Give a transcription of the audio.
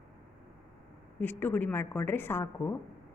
ಇಷ್ಟು ಹುಡಿ ಮಾಡಿಕೊಂಡ್ರೆ ಸಾಕು.